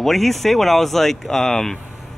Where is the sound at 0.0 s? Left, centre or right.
Centre.